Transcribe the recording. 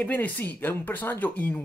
Ebbene sì, è un personaggio inutile.